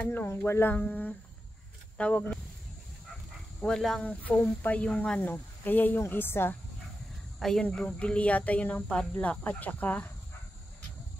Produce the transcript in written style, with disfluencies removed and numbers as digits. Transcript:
Ano, walang tawag, walang foam pa yung ano. Kaya yung isa, ayun, bumili yata yun ng padlock at saka.